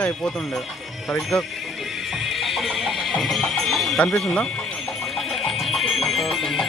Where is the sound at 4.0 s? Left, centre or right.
Centre.